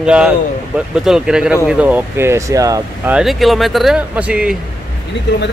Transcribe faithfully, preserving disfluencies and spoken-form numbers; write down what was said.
Enggak, betul, betul kira-kira betul. Begitu. Oke, siap. Nah, ini kilometernya masih Ini kilometer.